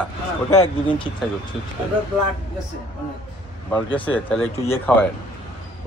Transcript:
ওটা এক দুদিন ঠিক থাকবে, ঠিক। ব্লাড গেছে অনেক। ব্লাড গেছে, তাহলে একটু ইয়ে খাওয়ায়েন।